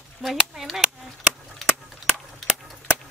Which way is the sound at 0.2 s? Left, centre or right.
Centre.